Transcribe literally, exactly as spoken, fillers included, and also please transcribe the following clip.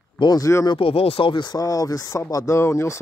Bom dia, meu povão, salve, salve, sabadão, Nilson.